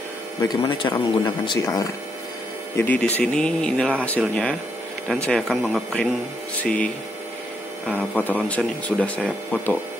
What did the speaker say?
Bagaimana cara menggunakan CR? Jadi di sini inilah hasilnya, dan saya akan mengeprint si foto ronsen yang sudah saya foto.